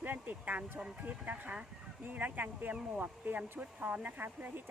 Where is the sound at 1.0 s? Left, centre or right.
Right.